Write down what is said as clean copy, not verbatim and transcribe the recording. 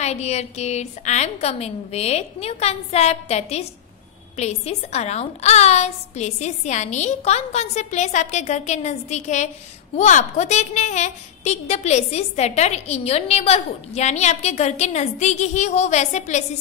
My dear kids, I am coming with new concept, that is places around us. Places यानी कौन कौन से place आपके घर के नज़दीक है वो आपको देखने हैं। Tick the places that are in your neighbourhood, यानी आपके घर के नज़दीक ही हो वैसे प्लेसेस।